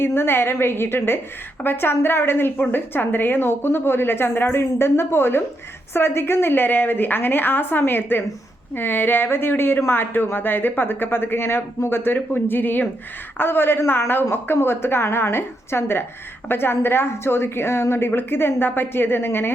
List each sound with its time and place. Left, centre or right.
0.0 s a woman's voice: left